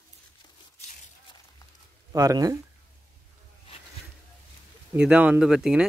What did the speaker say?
பாருங்கள், இதுதான் வந்து பார்த்திங்கன்னா.